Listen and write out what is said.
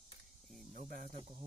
En nou by ons nou gehou.